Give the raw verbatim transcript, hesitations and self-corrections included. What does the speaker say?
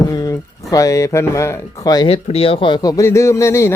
มข่อยเพิ่นมาข่อยเฮ็ดผู้เดียวข่อยข่อยบ่ได้ดื่มแน่นี่.